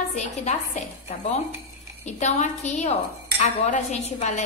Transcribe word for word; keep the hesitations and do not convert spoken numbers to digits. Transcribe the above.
Fazer que dá certo, tá bom? Então, aqui, ó, agora a gente vai